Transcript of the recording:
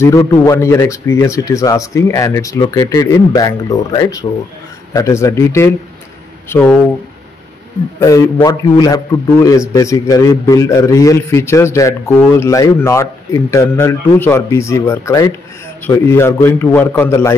0 to 1 year experience it is asking, and it's located in Bangalore, right? So that is the detail. So what you will have to do is basically build a real features that goes live, not internal tools or busy work, right? So you are going to work on the live.